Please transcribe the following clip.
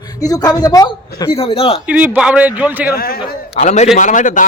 কিছু খাবি তো বল, কি খাবি দাঁড়া। ইরে বাবরে, জ্বলছে কেন? আলম ভাই, মারামারিটা।